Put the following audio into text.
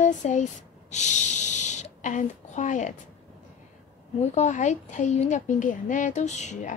Says "Shh" and quiet。每個喺戲院入邊嘅人呢，都噓。